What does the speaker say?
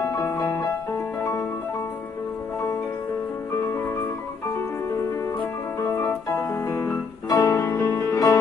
(no speech)